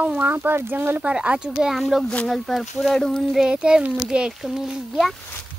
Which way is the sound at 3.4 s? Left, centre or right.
Centre.